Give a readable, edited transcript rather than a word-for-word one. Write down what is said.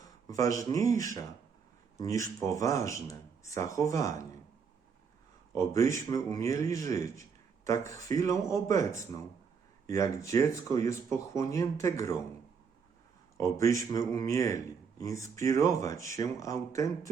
Ważniejsza niż poważne zachowanie. Obyśmy umieli żyć tak chwilą obecną, jak dziecko jest pochłonięte grą. Obyśmy umieli inspirować się autentycznym.